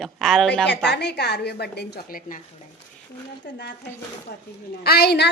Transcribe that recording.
આરવ નામ કહેતા નહીં કે આરું એ બર્થડે ચોકલેટ ના ખવડાય. તો ના થઈ જાય, પતી ગયું. આ એના.